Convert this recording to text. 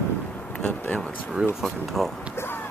God damn, it's real fucking tall.